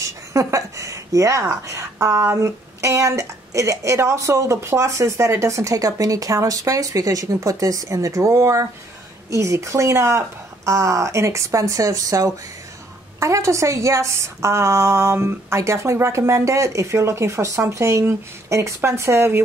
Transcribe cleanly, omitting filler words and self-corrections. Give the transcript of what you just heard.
Yeah. And it also, the plus is that it doesn't take up any counter space because you can put this in the drawer, easy cleanup, inexpensive. So I'd have to say yes, I definitely recommend it if you're looking for something inexpensive. You